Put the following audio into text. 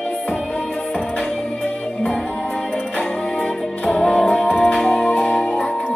이 세상이 너로 가득해.